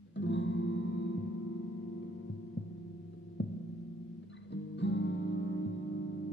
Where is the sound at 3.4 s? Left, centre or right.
Left.